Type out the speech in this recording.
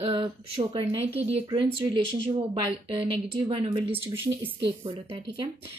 Show करना है कि recurrence relationship of negative binomial distribution इसके इक्वल होता है, ठीक है।